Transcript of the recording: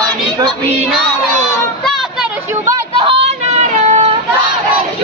साखर शुभात होणार.